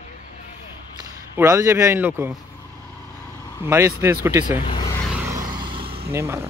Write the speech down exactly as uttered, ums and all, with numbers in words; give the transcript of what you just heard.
उड़ा दीजिए भैया इन लोग को, मारिए सीधे स्कूटी से। नहीं मारा।